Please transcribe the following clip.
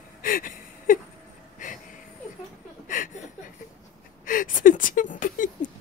神经病。